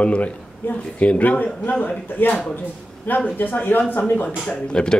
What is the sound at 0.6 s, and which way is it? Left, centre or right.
Speech, left.